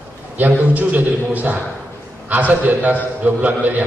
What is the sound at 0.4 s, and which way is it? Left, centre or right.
A man's voice, right.